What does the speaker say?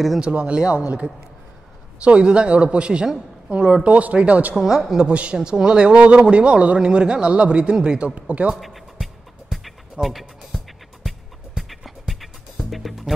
தெரியுதுன்னு சொல்லுவாங்க இல்லையா அவங்களுக்கு. ஸோ இதுதான் இதோட பொசிஷன். உங்களோட டோ ஸ்ட்ரைட்டாக வச்சுக்கோங்க. இந்த பொசிஷன்ஸ் உங்களால் எவ்வளோ தூரம் முடியுமோ அவ்வளோ தூரம் நிமிருங்க. நல்லா breath in breath out. ஓகேவா? ஓகே.